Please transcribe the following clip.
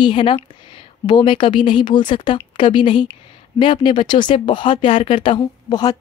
है ना, वो मैं कभी नहीं भूल सकता, कभी नहीं। मैं अपने बच्चों से बहुत प्यार करता हूँ, बहुत।